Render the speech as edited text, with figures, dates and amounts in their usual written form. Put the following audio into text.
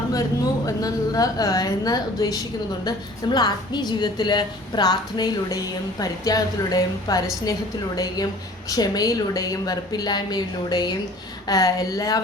വരുന്നു എന്ന് ഉദ്ദേശിക്കുന്നതുകൊണ്ട് നമ്മൾ ആത്മീയ ജീവിതത്തിൽ പ്രാർത്ഥനയിലൂടെയും പരിത്യാഗത്തിലൂടെയും പരസ്നേഹത്തിലൂടെയും ക്ഷമയിലൂടെയും വെറുപ്പില്ലായ്മയിലൂടെയും എല്ലാ.